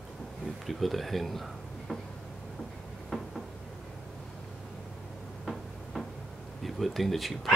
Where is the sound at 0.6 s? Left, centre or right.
Centre.